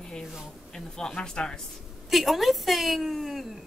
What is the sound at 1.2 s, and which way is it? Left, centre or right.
Speech, centre.